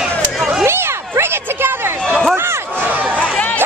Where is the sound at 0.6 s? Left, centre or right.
Right.